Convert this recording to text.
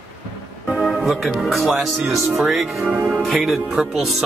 Looking classy as frig, painted purple.